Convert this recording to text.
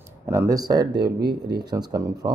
And on this side there will be reactions coming from.